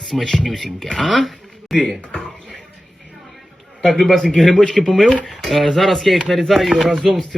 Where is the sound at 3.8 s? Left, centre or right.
Centre.